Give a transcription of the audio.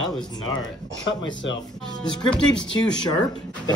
That was gnarly. Cut myself. This grip tape's too sharp.